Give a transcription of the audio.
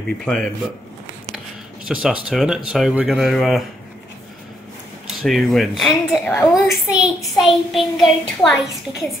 Be playing, but it's just us two in it, so we're going to see who wins. And we'll say bingo twice because